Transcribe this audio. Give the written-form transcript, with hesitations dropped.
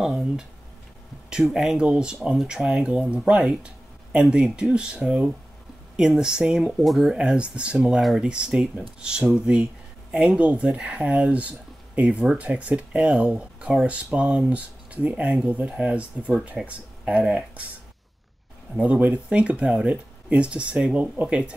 To angles on the triangle on the right, and they do so in the same order as the similarity statement. So the angle that has a vertex at L corresponds to the angle that has the vertex at X. Another way to think about it is to say, well, okay,